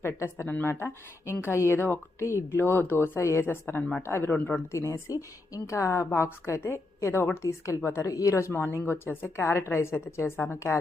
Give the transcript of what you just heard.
పెట్టేస్తానమాట. ఇంకా ఏదో ఒకటి ఇడ్లో దోశ వేసేస్తానమాట. అవి రెండు రెండు తినేసి ఇంకా బాక్స్కి అయితే ఏదో ఒకటి తీసుకెళ్ళిపోతారు. ఈరోజు మార్నింగ్ వచ్చేసి క్యారెట్ రైస్ అయితే చేశాను.